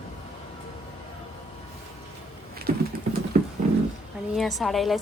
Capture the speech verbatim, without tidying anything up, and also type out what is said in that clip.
अनि यहाँ साडाईलाई।